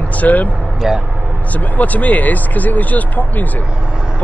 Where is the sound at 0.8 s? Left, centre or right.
Centre.